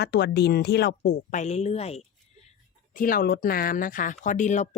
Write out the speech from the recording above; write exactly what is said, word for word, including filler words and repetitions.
ตัวดินที่เราปลูกไปเรื่อยๆ ที่เรารดน้ำนะคะ พอดินเรา